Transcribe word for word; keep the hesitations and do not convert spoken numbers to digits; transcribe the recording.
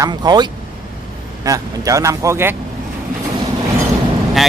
Năm khối ha, mình chở năm khối gác. Hai.